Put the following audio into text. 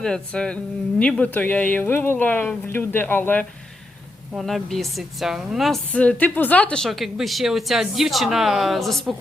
Це нібито я її вивела в люди, але вона біситься. У нас типу затишок, якби ще оця дівчина заспокоїла.